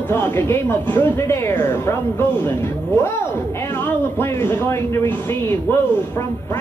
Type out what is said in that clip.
Talk, a game of truth or dare from Golden. Whoa! And all the players are going to receive whoa from.